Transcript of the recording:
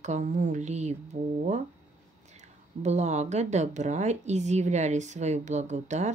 Кому-либо благо, добра, изъявляли свою благодарность.